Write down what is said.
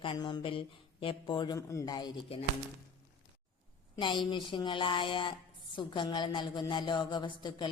കൺമുമ്പിൽ എപ്പോഴും ഉണ്ടായിരിക്കണം. നൈമിഷികങ്ങളായ സുഖങ്ങൾ നൽകുന്ന ലോകവസ്തുക്കൾ.